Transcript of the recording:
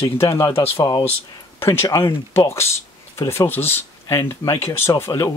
So you can download those files, print your own box for the filters, and make yourself a little